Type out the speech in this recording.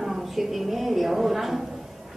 7:30, 8.